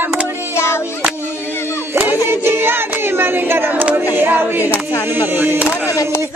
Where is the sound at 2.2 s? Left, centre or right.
Right.